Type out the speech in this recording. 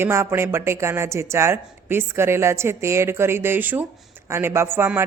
તેમાં આપણે બટેકાના જે 4 પીસ કરેલા છે તે એડ કરી દઈશું. આને બાફવા માટે.